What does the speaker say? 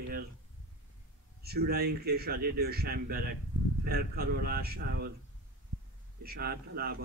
Szüleink és az idős emberek felkarolásához, és általában.